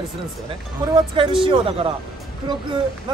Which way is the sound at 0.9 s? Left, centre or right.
Centre.